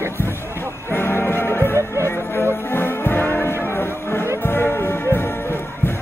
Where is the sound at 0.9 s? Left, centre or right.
Left.